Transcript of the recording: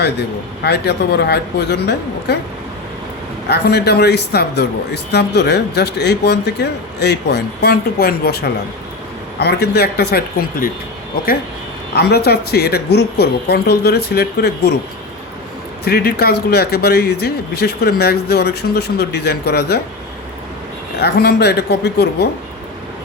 দেবো। হাইট এত বড় হাইট প্রয়োজন নেই। ওকে, এখন এটা আমরা স্ন্যাপ ধরবো। স্ন্যাপ ধরে জাস্ট এই পয়েন্ট থেকে এই point, point two point বসালাম। আমার কিন্তু একটা সাইড কমপ্লিট। ওকে, আমরা চাচ্ছি এটা গ্রুপ করব। কন্ট্রোল ধরে সিলেক্ট করে গ্রুপ। 3D কাজগুলো একেবারেই ইজি, বিশেষ করে ম্যাক্স দিয়ে অনেক সুন্দর সুন্দর ডিজাইন করা যায়। এখন আমরা এটা কপি করব।